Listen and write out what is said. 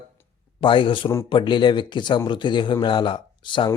पाय घसरून पडलेल्या व्यक्तीचा मृतदेह मिळाला. सांगली.